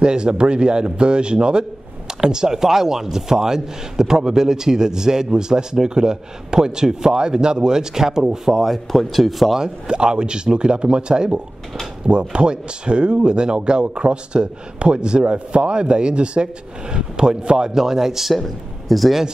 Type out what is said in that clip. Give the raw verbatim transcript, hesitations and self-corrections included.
There's an abbreviated version of it. And so if I wanted to find the probability that Z was less than or equal to zero point two five, in other words, capital Phi zero point two five, I would just look it up in my table. Well, zero point two, and then I'll go across to zero point zero five, they intersect, zero point five nine eight seven is the answer.